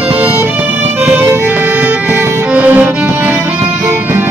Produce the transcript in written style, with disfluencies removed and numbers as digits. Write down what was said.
(no speech)